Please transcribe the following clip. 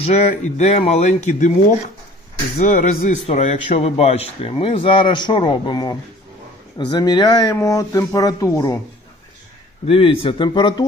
Вже йде маленький димок з резистора, якщо ви бачите. Ми зараз що робимо? Заміряємо температуру. Дивіться, температура.